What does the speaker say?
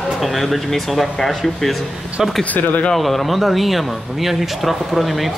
O tamanho da dimensão da caixa e o peso. Sabe o que seria legal, galera? Manda linha, mano. Linha a gente troca por alimento.